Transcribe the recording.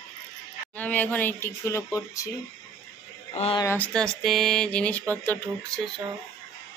আমি এখন এই টিকগুলো করছি, আর আস্তে আস্তে জিনিসপত্র ঢুকছে সব।